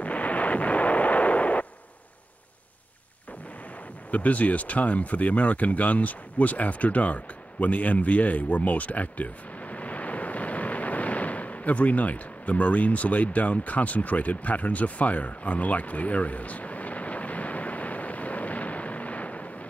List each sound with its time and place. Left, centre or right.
0.0 s artillery fire: left
4.1 s speech: left